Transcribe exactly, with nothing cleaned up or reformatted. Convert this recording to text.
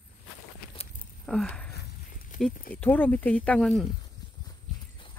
아, 이 도로 밑에 이 땅은.